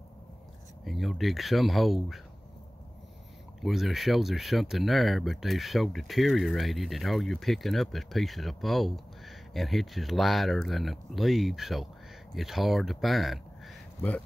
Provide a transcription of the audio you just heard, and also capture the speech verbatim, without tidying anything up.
And you'll dig some holes where they'll show there's something there, but they've so deteriorated that all you're picking up is pieces of foil, and it's is lighter than the leaves, so it's hard to find. But